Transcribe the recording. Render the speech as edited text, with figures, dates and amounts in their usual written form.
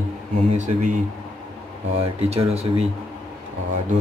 Mummy से भी और टीचरों से भी और।